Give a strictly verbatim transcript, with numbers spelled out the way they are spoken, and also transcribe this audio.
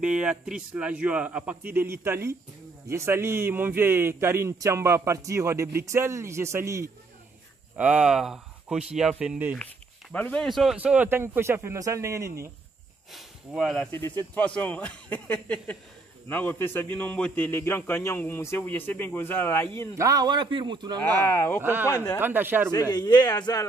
Béatrice Lajoie à partir de l'Italie. Je salue mon vieux Karine Tiamba à partir de Bruxelles. Je salue ah Koshia Fende. Balube so so tangi Koshia Fende sal ndenge nini? Voilà, c'est de cette façon. Nakopesa bino mbote, le grand Kanyangu Musebu, je sais bien koza laine. Ah, wana pire mutu na nga. Ah, o comprendre. Ah, kanda charme. C'est que ye aza.